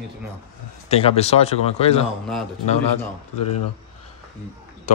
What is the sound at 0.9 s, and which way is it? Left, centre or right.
Speech, centre.